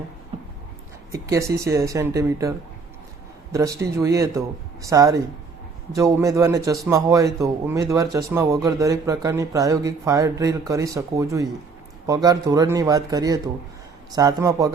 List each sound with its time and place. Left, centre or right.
1.1 s speech: centre